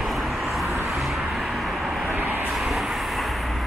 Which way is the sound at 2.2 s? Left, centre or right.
Right.